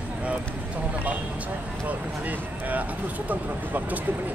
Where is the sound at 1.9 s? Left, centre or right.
Right.